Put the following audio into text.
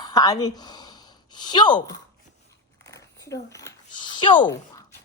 아니, 쇼! 싫어. 쇼!